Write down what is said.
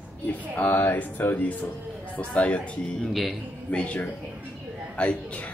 If I study society major, I